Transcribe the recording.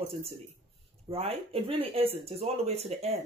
To me, right? It really isn't. It's all the way to the end.